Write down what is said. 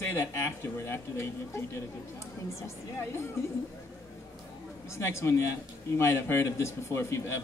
Say that afterward, after you did a good job. Thanks, Justin. Yeah. This next one, yeah, you might have heard of this before if you've ever.